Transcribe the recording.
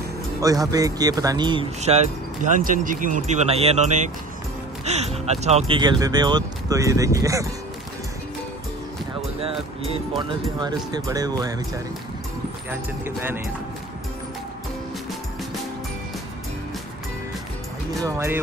और यहाँ पे एक ये पता नहीं शायद ध्यानचंद जी की मूर्ति बनाई है इन्होंने, एक अच्छा हॉकी खेलते थे वो, तो ये देखिए क्या बोलते हैं आप, ये फॉरनर्स भी हमारे उसके बड़े वो हैं बेचारे, ध्यानचंद के फैन हैं। ये तो हमारे।